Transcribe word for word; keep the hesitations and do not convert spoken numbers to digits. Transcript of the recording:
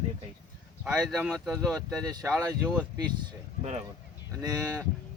દેખાય છે? ફાયદામાં તો જો અત્યારે શાળા જેવો જ પીસ છે. બરાબર. અને.